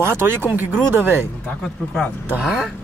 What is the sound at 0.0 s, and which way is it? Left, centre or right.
Speech, right.